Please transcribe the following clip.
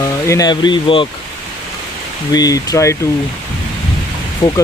In every work, we try to focus.